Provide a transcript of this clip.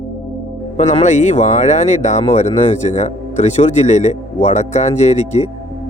അപ്പോൾ നമ്മളെ ഈ വാഴാനി ഡാം വരുന്നതെന്ന് വെച്ച് കഴിഞ്ഞാൽ തൃശ്ശൂർ ജില്ലയിലെ വടക്കാഞ്ചേരിക്ക്